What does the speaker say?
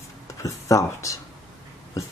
Without.